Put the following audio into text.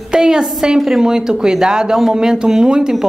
Tenha sempre muito cuidado, é um momento muito importante.